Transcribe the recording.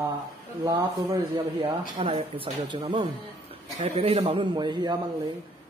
La cover zial hi a, ana etsak zel chin a maw. Hiai pen ahihleh Mangnunmawi hi a, aman leng.